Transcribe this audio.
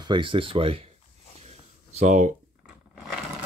Face this way. So.